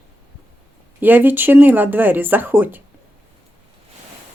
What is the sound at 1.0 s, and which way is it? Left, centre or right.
Speech, right.